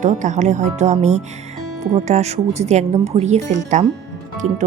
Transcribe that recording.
তাহলে হয়তো আমি পুরোটা সবুজ দিয়ে একদম ভরিয়ে ফেলতাম, কিন্তু।